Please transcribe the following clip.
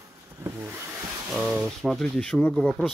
Вот. Смотрите, еще много вопросов.